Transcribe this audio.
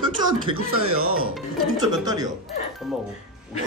철저한 계급사회야. 구독자 몇 달이야? 3만 5.